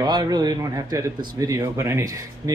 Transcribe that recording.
Well, I really didn't want to have to edit this video, but I need